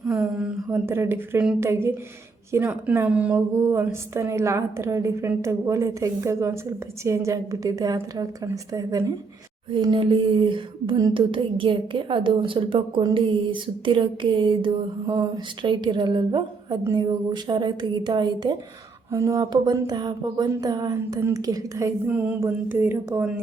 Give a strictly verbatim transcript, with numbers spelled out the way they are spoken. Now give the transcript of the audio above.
ಒಂಥರ ಡಿಫ್ರೆಂಟಾಗಿ ಏನೋ ನಮ್ಮ ಮಗು ಅನಿಸ್ತಾನೆ ಇಲ್ಲ, ಆ ಥರ ಡಿಫ್ರೆಂಟಾಗಿ ಓಲೆ ತೆಗೆದಾಗ ಒಂದು ಸ್ವಲ್ಪ ಚೇಂಜ್ ಆಗಿಬಿಟ್ಟಿದೆ, ಆ ಥರ ಕಾಣಿಸ್ತಾ ಇದ್ದಾನೆ. ಫೈನಲಿ ಬಂತು ತೆಗಿಯೋಕ್ಕೆ. ಅದು ಒಂದು ಸ್ವಲ್ಪ ಕೊಂಡಿ ಸುತ್ತಿರೋಕ್ಕೆ ಇದು ಸ್ಟ್ರೈಟ್ ಇರಲ್ಲಲ್ವ, ಅದನ್ನ ಇವಾಗ ಹುಷಾರಾಗಿ ತೆಗಿತಾ ಐತೆ. ಅವನು ಅಪ್ಪ ಬಂತ ಅಪ್ಪ ಬಂತ ಅಂತಂದು ಕೇಳ್ತಾ ಇದ್ನು. ಹ್ಞೂ ಬಂತು ಇರಪ್ಪ ಒಂದು.